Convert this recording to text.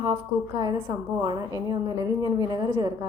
Half കുക്കായത് സംഭവമാണ്. ഇനിയൊന്നുമില്ല. ഇതിൽ ഞാൻ വിനെഗർ ചേർക്കാം.